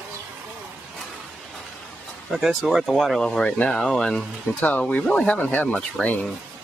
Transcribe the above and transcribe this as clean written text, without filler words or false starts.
Okay, so we're at the water level right now, and you can tell we really haven't had much rain.